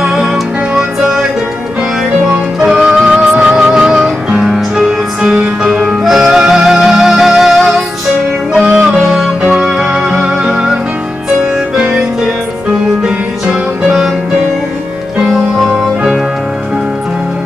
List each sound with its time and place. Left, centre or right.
0.0 s music: centre
2.6 s music: centre
5.3 s music: centre
5.7 s music: centre
8.5 s music: centre
9.0 s music: centre
9.5 s music: centre
15.1 s music: centre